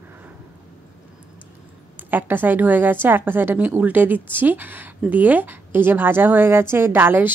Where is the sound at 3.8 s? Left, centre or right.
Right.